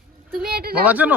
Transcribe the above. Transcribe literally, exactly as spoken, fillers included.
তুমি এটা বাবা চেনো?